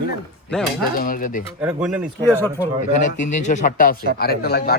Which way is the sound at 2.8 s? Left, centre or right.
Left.